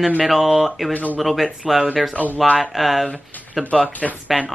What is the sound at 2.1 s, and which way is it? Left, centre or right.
Speech, left.